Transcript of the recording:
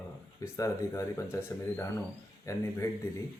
विस्तार अधिकारी पंचायत समिती डहाणू यांनी भेट दिली.